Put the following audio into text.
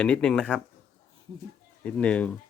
นิดนึงนะครับ นิดนึง